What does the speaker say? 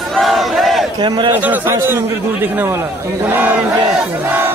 Camera उसमें 5 kilometre दूर दिखने वाला, तुमको नहीं मालूम क्या है।